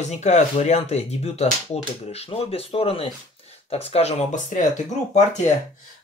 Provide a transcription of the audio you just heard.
Возникают варианты дебюта отыгрыш. Но обе стороны, так скажем, обостряют игру. Партия